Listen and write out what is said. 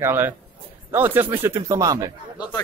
Ale no cieszmy się tym, co mamy. No tak.